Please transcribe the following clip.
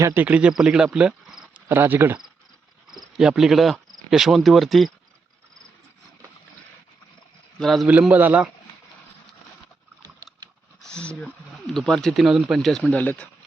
ह्या टेकडीच्या पलीकडे आपलं राजगड, हे आपलीकडं यशवंतीवरती. जर आज विलंब झाला, दुपारचे 3 वाजून 45 मिनिट झालेत.